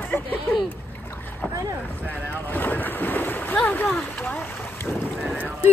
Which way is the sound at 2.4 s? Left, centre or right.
Left.